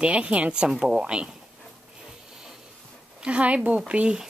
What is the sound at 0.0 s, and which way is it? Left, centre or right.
A woman's voice, right.